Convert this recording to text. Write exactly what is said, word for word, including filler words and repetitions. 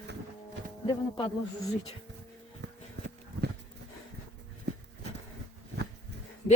Де воно, падло, жужжить?